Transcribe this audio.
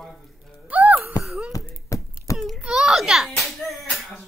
Booga!